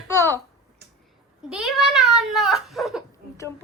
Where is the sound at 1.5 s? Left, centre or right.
Centre.